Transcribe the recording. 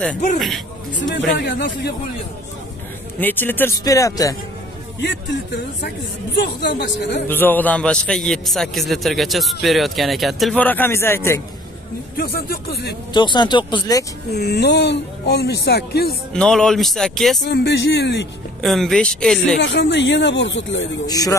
Bir sementalga naslga qo'yilgan. Necha litr sut beryapti? 7 litr, 8 buzoqdan boshqada. Buzog'idan boshqa 7-8 litrgacha sut berayotgan ekan. Telefon raqamingizni ayting. 99lik. 99lik. 068 068 15 50. 15 50. Shu raqamda yana bor sotiladigan. Shu.